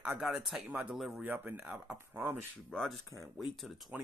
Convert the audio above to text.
I gotta tighten my delivery up, and I promise you, bro, I just can't wait till the 20.